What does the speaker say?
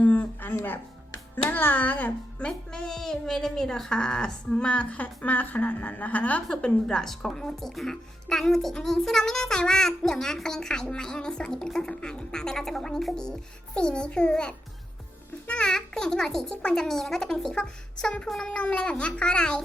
อันแบบ น่ารักแบบไม่ได้มีราคามากมากขนาดนั้นนะคะแล้วก็คือเป็น blush ของ มูจินะคะร้านมูจินั่นเองซึ่งเราไม่แน่ใจว่าเดี๋ยวนี้เขายังขายอยู่ไหมในส่วนที่เป็นเครื่องสำอางต่างๆแต่เราจะบอกว่านี่คือดี สีนี้คือแบบ น่ารักคืออย่างที่บอกสีที่ควรจะมีแล้วก็จะเป็นสีพวกชมพูนมๆอะไรแบบเนี้ยเพราะอะไร